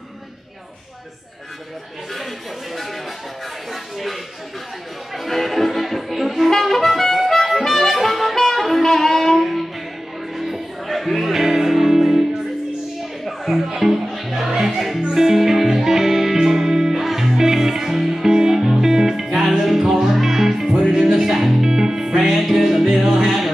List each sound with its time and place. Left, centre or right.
5.1 s music: centre
13.7 s music: centre
20.7 s music: centre